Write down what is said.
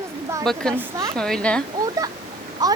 Bakın şöyle. Orada.